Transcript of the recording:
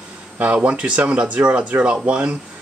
127.0.0.1.